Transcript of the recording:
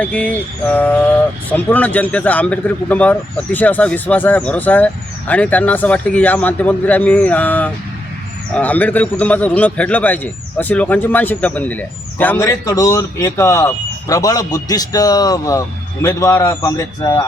की संपूर्ण जनतेचा आंबेडकरी कुटुंबावर अतिशय असा विश्वास आहे, भरोसा आहे आणि त्यांना असं वाटतं की या माध्यमातून तरी आम्ही आंबेडकरी कुटुंबाचं ऋण फेडलं पाहिजे, अशी लोकांची मानसिकता बनलेली आहे. त्यामुळे काँग्रेसकडून एक प्रबळ बुद्धिस्ट उमेदवार काँग्रेसचा.